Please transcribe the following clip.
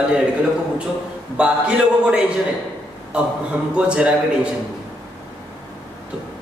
लड़के लोग को पूछो, बाकी लोगों को टेंशन है, अब हमको जरा भी टेंशन नहीं है। तो।